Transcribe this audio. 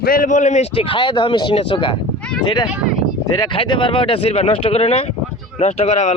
Bell বলে মিষ্টি খাইয়ে দাও, মিষ্টি না চোকা, যেটা যেটা খাইতে পারবা ওটা ছিড়বা, নষ্ট করে না, নষ্ট করা ভালো।